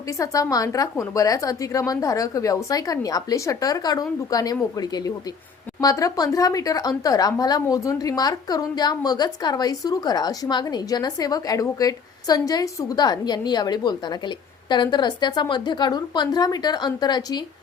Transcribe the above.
नोटिसाचा मान राखून बऱ्याच अतिक्रमणधारक व्यावसायिकांनी आपले शटर काढून दुकाने मोकळी केली होती. मात्र 15 मीटर अंतर आम्हाला मोजून रिमार्क करून द्या, मगच कारवाई सुरू करा, अशी मागणी जनसेवक ॲडव्होकेट संजय सुगदान यांनी यावेळी बोलताना केली. त्यानंतर रस्त्याचा मध्य काढून 15 मीटर अंतराची.